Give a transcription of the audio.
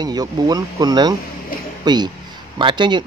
យក4គុណនឹង2បាទអញ្ចឹងយើង។